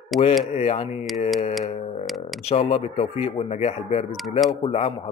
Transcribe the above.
ويعني ان شاء الله بالتوفيق والنجاح الباهر بإذن الله، وكل عام.